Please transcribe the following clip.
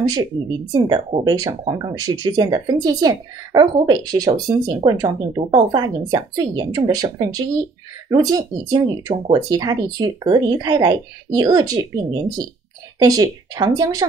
市与邻近的湖北省黄冈市之间的分界线，而湖北是受新型冠状病毒爆发影响最严重的省份之一，如今已经与中国其他地区隔离开来，以遏制病原体。但是长江上。